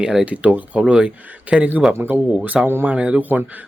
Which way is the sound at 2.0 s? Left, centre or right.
Right.